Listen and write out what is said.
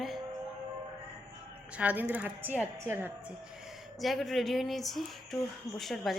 সারাদিন ধরে হাঁটছি হাঁটছি আর হাঁটছি। যাই হোক, একটু রেডি হয়ে নিয়েছি, একটু বসে বাজার।